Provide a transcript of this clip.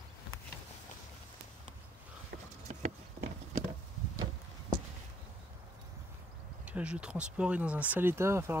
Cage de transport est dans un sale état, va falloir